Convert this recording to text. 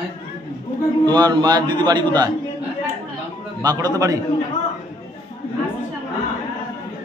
তোমার মায়ের দিদি বাড়ি কোথায়? বাঁকুড়াতে বাড়ি।